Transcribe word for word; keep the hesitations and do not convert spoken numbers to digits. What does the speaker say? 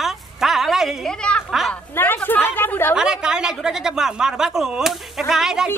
का है भाई? ढेर आँख बा। ना छूटेगा बुढ़ऊ। अरे काहे नहीं छूटे? मारबा कौन? काहे नहीं?